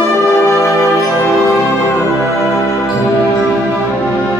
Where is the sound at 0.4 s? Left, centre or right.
Left.